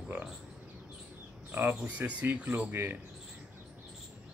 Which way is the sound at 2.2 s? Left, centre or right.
Right.